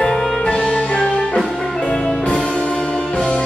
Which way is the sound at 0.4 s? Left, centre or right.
Left.